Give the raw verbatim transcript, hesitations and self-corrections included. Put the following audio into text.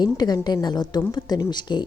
ಎಂಟು ಗಂಟೆ ನಲವತ್ತೊಂಬತ್ತು ನಿಮಿಷಕ್ಕೆ.